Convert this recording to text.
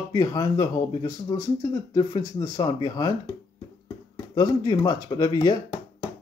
Behind the hole, because listen to the difference in the sound. Behind doesn't do much, but over here.